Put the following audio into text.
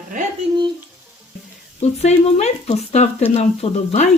Всередині. У цей момент поставте нам вподобайку.